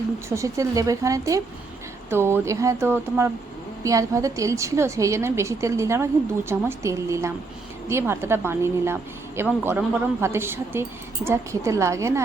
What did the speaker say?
সর্ষের তেল দেবো এখানেতে। তো এখানে তো তোমার পেঁয়াজ ভাজাতে তেল ছিল, সেই জন্য আমি বেশি তেল দিলাম না, কিন্তু 2 চামচ তেল দিলাম। দিয়ে ভর্তাটা বানিয়ে নিলাম। এবং গরম গরম ভাতের সাথে যা খেতে লাগে না।